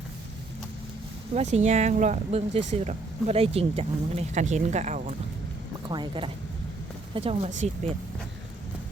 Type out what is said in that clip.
ว่าสิย่างเลาะเบิ่งซื่อๆดอกบ่ได้จริงจังเลยคันเห็นก็เอาเนาะบักหอยก็ได้ เขาเจ้ามาซีดเบ็ด